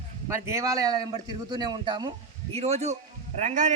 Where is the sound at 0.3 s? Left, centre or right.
Centre.